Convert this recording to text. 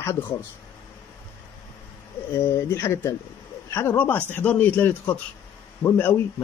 حد خالص. دي الحاجة الثالثة. الحاجة الرابعة استحضار نيه ليلة القدر، مهم قوي.